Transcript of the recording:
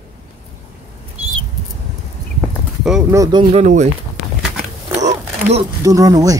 Oh, no, don't run away. Oh, no, don't run away.